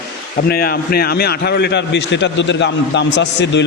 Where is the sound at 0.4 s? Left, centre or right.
Left.